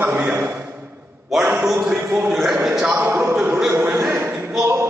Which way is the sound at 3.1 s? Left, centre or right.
Right.